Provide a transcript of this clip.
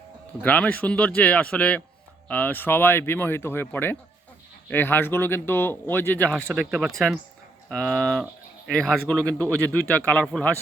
গ্রামের সৌন্দর্যে আসলে সবাই বিমোহিত হয়ে পড়ে। এই হাঁসগুলো কিন্তু ওই যে যে হাঁসটা দেখতে পাচ্ছেন, এই হাঁসগুলো কিন্তু ওই যে দুইটা কালারফুল হাঁস।